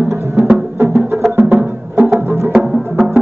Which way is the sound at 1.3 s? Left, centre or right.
Right.